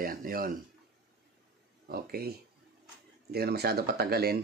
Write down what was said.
Ayan, yun. Okay. Hindi ko na masyado patagalin.